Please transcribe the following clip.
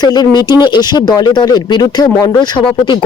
সেলের মিটিংয়ে এসে দলে দলের বিরুদ্ধে মণ্ডল সভাপতি।